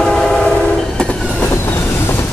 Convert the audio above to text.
(no speech)